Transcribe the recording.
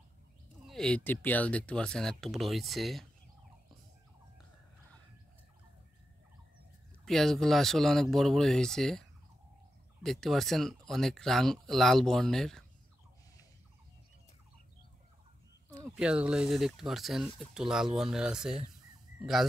এইতে পেঁয়াজ দেখতে পাচ্ছেন এত বড় হয়েছে। পেঁয়াজগুলো আসলে অনেক বড় বড় হয়েছে, দেখতে পাচ্ছেন অনেক লাল বর্ণের পেঁয়াজগুলো। এই যে দেখতে পাচ্ছেন একটু লাল বর্ণের আছে গাছ।